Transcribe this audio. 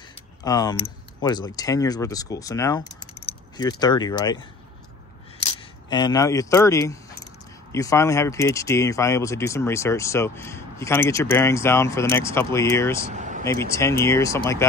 What is it, like 10 years worth of school. So now you're 30, right? And now you're 30, you finally have your PhD and you're finally able to do some research. So you kind of get your bearings down for the next couple of years, maybe 10 years, something like that.